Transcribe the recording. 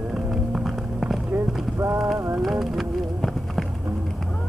Quelque part à l'intérieur.